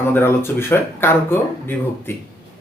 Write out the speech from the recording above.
আমাদের আলোচ্য বিষয় কারক বিভক্তি।